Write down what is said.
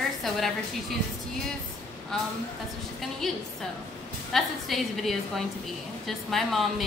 So whatever she chooses to use, that's what she's gonna use. So that's what today's video is going to be. Just my mom.